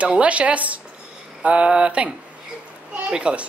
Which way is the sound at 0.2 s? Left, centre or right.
Right.